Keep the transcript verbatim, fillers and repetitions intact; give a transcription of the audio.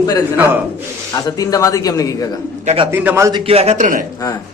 পেরেছে না? হ্যাঁ। আচ্ছা, তিনটা মাদি কেমনে কি কাকা? কাকা, তিনটা মাদি কেউ একত্রে নেয়? হ্যাঁ।